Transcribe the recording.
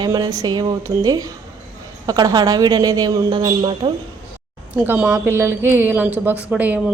అనేది సేవ్ అవుతుంది. అక్కడ హడావిడి అనేది ఏమి ఉండదు అనమాట. ఇంకా మా పిల్లలకి లంచ్ బాక్స్ కూడా ఏమి.